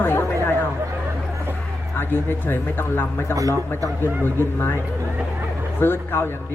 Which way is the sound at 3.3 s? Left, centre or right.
Right.